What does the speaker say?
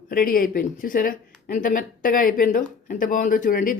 Ready అయిపోయింది. చూసారా ఎంత మెత్తగా అయిపోయిందో, ఎంత బాగుందో చూడండి.